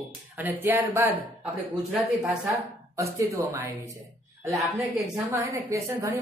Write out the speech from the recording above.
અને ત્યારબાદ આપણે ગુજરાતી ભાષા અસ્તિત્વમાં આવી છે. એટલે આપણે એક્ઝામમાં હે ને ક્વેશ્ચન ઘણી.